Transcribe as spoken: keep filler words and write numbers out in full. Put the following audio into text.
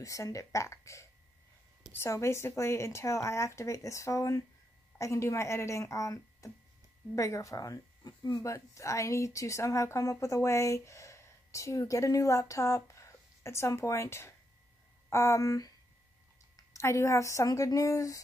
Send it back. So basically, until I activate this phone, I can do my editing on the bigger phone. But I need to somehow come up with a way to get a new laptop at some point. Um, I do have some good news.